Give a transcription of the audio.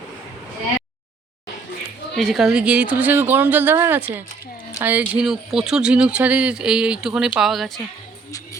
এই যে কালকে গেরি তুলেছে, গরম জল দেওয়া হয়ে গেছে। আর এই ঝিনুক, প্রচুর ঝিনুক ছাড়ে এইটুকুনি পাওয়া গেছে।